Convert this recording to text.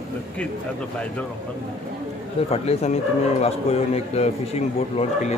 नक्कीच ताचो फायदो लोकांक मेळटा. सर, फाटल्या दिसांनी तुमी वास्को येवन एक fishing boat launch केली.